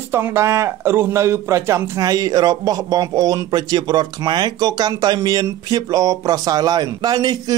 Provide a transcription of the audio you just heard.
ស្តង់ដាររស់នៅប្រចាំថ្ងៃរបស់បងប្អូនប្រជាពលរដ្ឋខ្មែរក៏កាន់តែមានភាពល្អប្រសើរឡើង ដែលនេះគឺ